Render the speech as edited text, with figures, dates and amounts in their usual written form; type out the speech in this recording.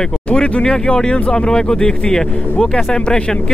को। पूरी दुनिया की ऑडियंस आमिर भाई को देखती है, वो कैसा इंप्रेशन,